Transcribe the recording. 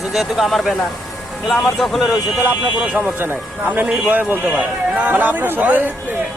যেহেতু আমার ব্যানার, তাহলে আমার দখলে রয়েছে, তাহলে আপনার কোনো সমস্যা নাই, আপনি নির্ভয়ে বলতে পারেন। মানে আপনার সাথে।